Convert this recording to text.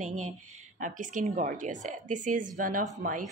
नहीं है, आपकी स्किन गॉर्जियस है। This is one of my